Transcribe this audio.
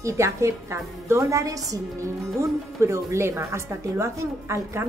Y te aceptan dólares sin ningún problema, hasta te lo hacen al cambio.